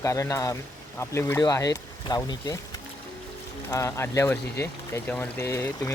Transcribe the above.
कारण आपले व्हिडिओ आहेत लावणीचे आदल्या वर्षीचे, त्याच्यावर ते तुम्ही.